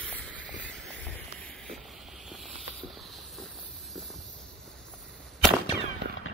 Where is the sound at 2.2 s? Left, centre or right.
Centre.